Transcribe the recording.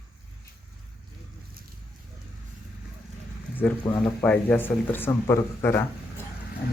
जर कोणाला पाहिजे असेल तर संपर्क करा. आणि.